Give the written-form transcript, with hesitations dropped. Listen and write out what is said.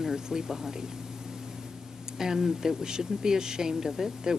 Earthly body, and that we shouldn't be ashamed of it, that